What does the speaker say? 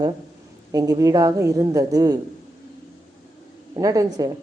எங்கள் வீடாக இருந்தது. என்ன டென்ஸு?